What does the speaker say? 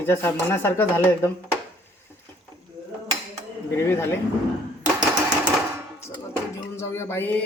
तिच्या मनासारखं झालं एकदम. ग्रेव्ही झाले. चला, ते घेऊन जाऊया बाई.